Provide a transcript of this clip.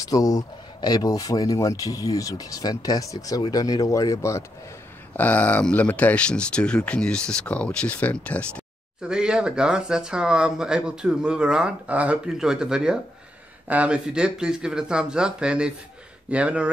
Still able for anyone to use, which is fantastic. So we don't need to worry about limitations to who can use this car, which is fantastic. So there you have it, guys. That's how I'm able to move around. I hope you enjoyed the video. If you did, please give it a thumbs up, and if you haven't already,